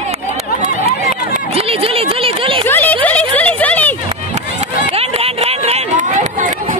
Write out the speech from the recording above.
Julie Julie Julie Julie Julie Julie Julie Julie. Run run run run.